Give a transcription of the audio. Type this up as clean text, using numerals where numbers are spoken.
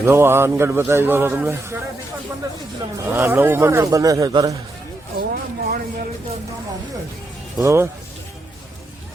જો આ અનગઢ બતાવી દો છો તમને. આ નવું મંદિર બને છે અત્યારે, બરોબર.